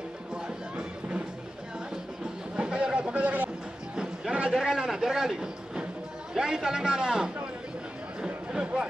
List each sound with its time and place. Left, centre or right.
0.3 s music: right
2.5 s a sound: right
4.6 s a man's voice: centre
8.5 s speech: right